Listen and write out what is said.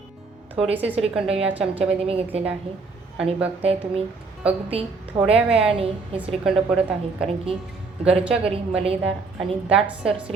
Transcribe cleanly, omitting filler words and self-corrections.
थोडेसे श्रीखंड या चमच्यामध्ये मी घेतलेलं आहे आणि बघताय तुम्ही, अगदी थोड्या वेळाने हे श्रीखंड पडत आहे, कारण की घरच्या घरी मलईदार आणि दाटसर.